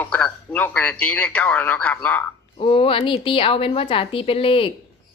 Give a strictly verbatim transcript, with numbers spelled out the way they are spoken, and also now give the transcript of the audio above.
กก็นกก็ตีเลขเก้าแล้วเนาะครับเนาะ โอ้อันนี้ตีเอาเป็นว่าจ้ะตีเป็นเลข